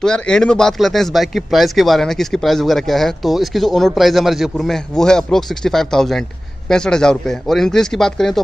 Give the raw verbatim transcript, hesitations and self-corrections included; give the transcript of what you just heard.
तो यार एंड में बात कर लेते हैं इस बाइक की प्राइस के बारे में कि इसकी प्राइस वगैरह क्या है। तो इसकी जो on road price है हमारे जयपुर में वो है approx sixty five thousand, पैंसठ हज़ार रुपये। और इंक्रीज़ की बात करें तो।